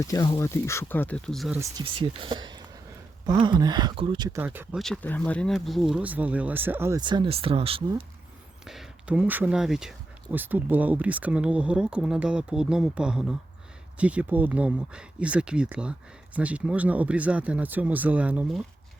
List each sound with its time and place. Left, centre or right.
0.0 s speech: centre
1.8 s speech: right
8.6 s speech: centre